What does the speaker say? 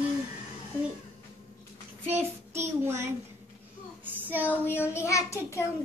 51. So we only had to count.